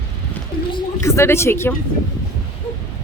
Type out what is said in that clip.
Kızları da çekeyim.